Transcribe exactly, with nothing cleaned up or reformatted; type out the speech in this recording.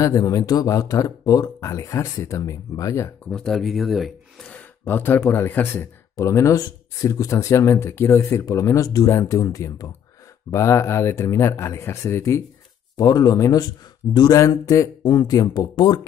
De momento va a optar por alejarse también. Vaya, cómo está el vídeo de hoy. Va a optar por alejarse, por lo menos circunstancialmente, quiero decir, por lo menos durante un tiempo. Va a determinar alejarse de ti por lo menos durante un tiempo. ¿Por